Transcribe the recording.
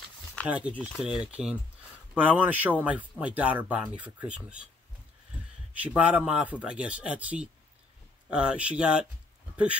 Packages today that came. But I want to show what my daughter bought me for Christmas. She bought them off of, I guess, Etsy. She got a picture.